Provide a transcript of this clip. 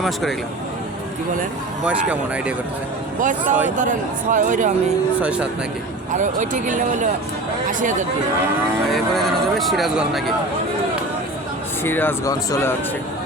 মাস করে এগুলা? কি বলেন? বয়স কেমন আইডিয়া করতেছে? বয়স তাও ধরেন 6 ওইরকমই। 6-7 নাকি? আর ওইটা কিনলে হলো 80,000 দিয়ে। এরপরে জানা যাবে সিরাজগঞ্জ নাকি? সিরাজগঞ্জ চলে যাচ্ছে।